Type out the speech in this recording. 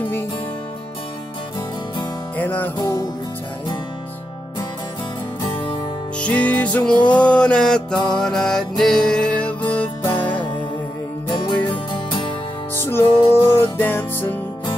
Me, and I hold her tight. She's the one I thought I'd never find, and we're slow dancing.